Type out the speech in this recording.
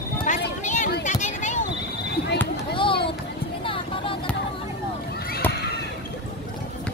Pasok na yan. Tagay na tayo. Oo. Sige na, para dalawang ano.